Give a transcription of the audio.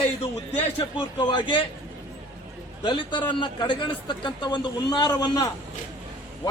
ಇದು ಉದ್ದೇಶಪೂರ್ವಕವಾಗಿ ದಲಿತರನ್ನ ಕಡೆಗಣಿಸ್ತಕ್ಕಂಥ ಒಂದು ಹುನ್ನಾರವನ್ನ.